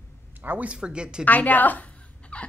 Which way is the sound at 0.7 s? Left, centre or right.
Centre.